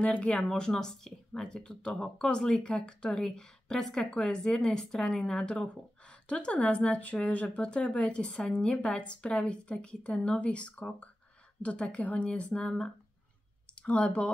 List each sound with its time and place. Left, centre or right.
0.0 s a woman's voice: left